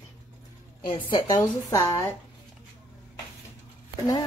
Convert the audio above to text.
And set those aside. Now.